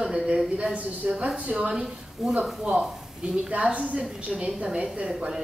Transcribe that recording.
Delle diverse osservazioni uno può limitarsi semplicemente a mettere qual è.